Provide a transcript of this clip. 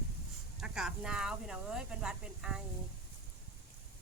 อากาศหนาวพี่น้องเอ้ย เป็นหวัดเป็นไอ